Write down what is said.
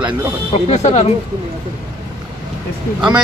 ଲାଇନରେ। ପ୍ରକ୍ରିୟା ସାର୍ ଆରମ୍ଭ। ଆମେ।